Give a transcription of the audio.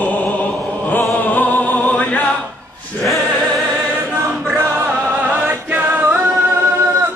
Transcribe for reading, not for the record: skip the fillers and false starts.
Воля, ще нам, браття.